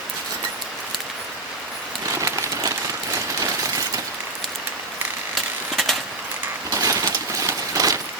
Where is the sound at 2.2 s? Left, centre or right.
Right.